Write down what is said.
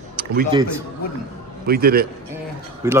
And we did. Wouldn't. We did it. Yeah. We love.